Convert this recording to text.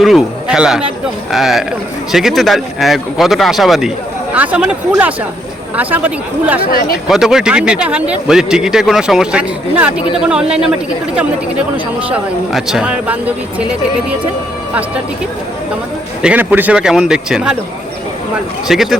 শুরু খেলা। একদম। সেক্ষেত্রে কতটা আশাবাদী? আশা মানে ফুল আশা, আশাবাদী, ফুল আশা। কত করে টিকিট নিচ্ছে? 100। বলছি, টিকিটের কোনো সমস্যা কি? না, টিকিটে কোনো, অনলাইনে আমরা টিকিট কেটেছি, আমাদের টিকিটের কোনো সমস্যা হয়নি। আমার বান্ধবীর ছেলে কেটে দিয়েছে পাঁচটা টিকিট আমাদের। এখানে পরিষেবা কেমন দেখছেন? ভালো, ভালো। সেক্ষেত্রে।